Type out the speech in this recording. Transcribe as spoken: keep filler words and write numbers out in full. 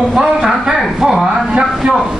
ฟ้องศาลแพ่งข้อหายักยอก